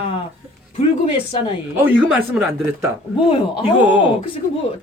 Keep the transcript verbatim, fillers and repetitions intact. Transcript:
불금의 사나이. 어, 이거 말씀을 안 드렸다. 뭐요? 이거. 아, 글쎄 그 뭐.